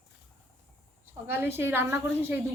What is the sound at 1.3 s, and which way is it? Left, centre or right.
A woman's voice, right.